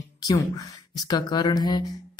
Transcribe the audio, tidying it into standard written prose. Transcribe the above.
क्यों? इसका कारण है।